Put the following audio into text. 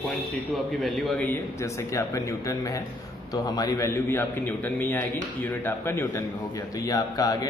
0.32 आपकी वैल्यू आ गई है, जैसे कि आपका न्यूटन में है तो हमारी वैल्यू भी आपकी न्यूटन में ही आएगी, यूनिट आपका न्यूटन में हो गया। तो ये आपका आ गया।